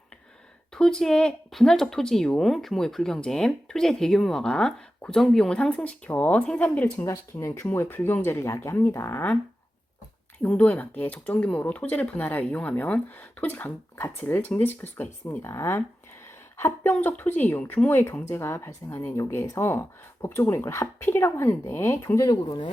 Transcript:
토지의 분할적 토지 이용, 규모의 불경제, 토지의 대규모화가 고정비용을 상승시켜 생산비를 증가시키는 규모의 불경제를 야기합니다. 용도에 맞게 적정 규모로 토지를 분할하여 이용하면 토지 가치를 증대시킬 수가 있습니다. 합병적 토지 이용, 규모의 경제가 발생하는 여기에서 법적으로 이걸 합필이라고 하는데 경제적으로는